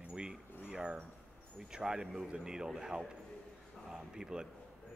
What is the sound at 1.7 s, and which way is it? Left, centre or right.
A man's voice, centre.